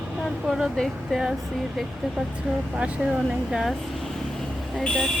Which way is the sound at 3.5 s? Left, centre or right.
Centre.